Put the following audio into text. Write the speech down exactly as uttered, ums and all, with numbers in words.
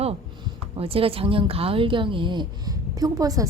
어, 제가 작년 가을경에 표고버섯.